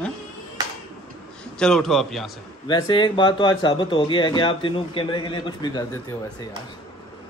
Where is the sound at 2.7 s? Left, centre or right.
Centre.